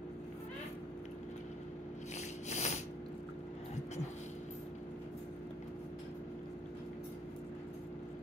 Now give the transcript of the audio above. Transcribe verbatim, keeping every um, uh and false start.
(no speech)